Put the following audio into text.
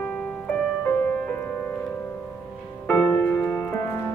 (no speech)